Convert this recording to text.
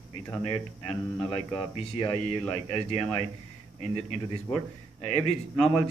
Ethernet and like PCIe, like HDMI into this board. Every normal.